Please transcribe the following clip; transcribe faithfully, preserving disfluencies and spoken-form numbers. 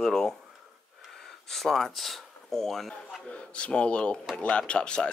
Little slots on small little like laptop size.